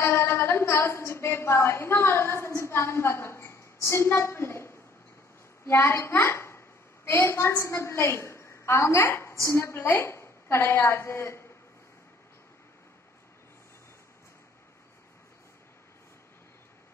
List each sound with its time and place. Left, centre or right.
0.0 s a woman's voice: left